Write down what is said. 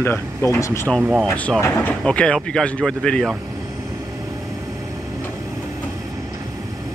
To building some stone walls. So, okay, I hope you guys enjoyed the video.